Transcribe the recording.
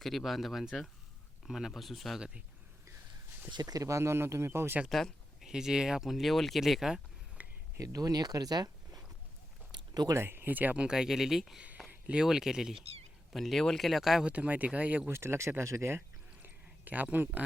शेतकरी बांधवांचं मनापासून स्वागत आहे. तर शेतकरी बांधवांना, तुम्ही पाहू शकता, हे जे आपण लेवल केले का, हे 2 एकरचा तुकडा आहे. हे जे आपण काय केलेली, लेवल केलेली. पण लेवल केल्यावर काय होतं माहिती का? एक गोष्ट लक्षात असू द्या की आपण.